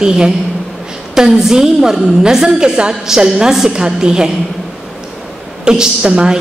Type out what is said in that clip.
है, तंजीम और नज़म के साथ चलना सिखाती है। इज्तिमाइयत।